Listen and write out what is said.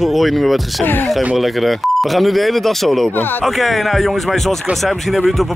Hoor je niet meer bij het gezin. Ga je maar lekker. We gaan nu de hele dag zo lopen. Oké, nou jongens, maar zoals ik al zei, misschien hebben jullie het op een